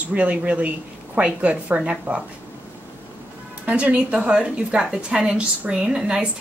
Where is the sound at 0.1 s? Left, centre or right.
Centre.